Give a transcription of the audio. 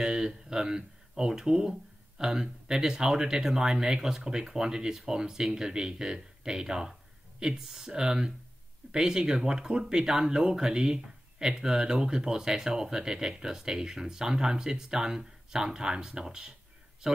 VL02. That is how to determine macroscopic quantities from single vehicle data. It's basically what could be done locally at the local processor of the detector station. Sometimes it's done, sometimes not. So